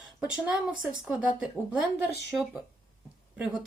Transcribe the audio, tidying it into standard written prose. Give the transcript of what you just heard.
Починаємо все складати у блендер, щоб приготувати.